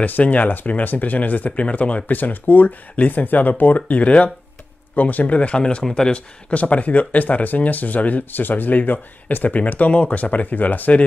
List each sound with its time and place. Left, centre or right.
0.0 s speech: left; by 6.2 s centre
6.5 s speech: left